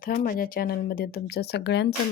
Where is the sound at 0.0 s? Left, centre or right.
Left.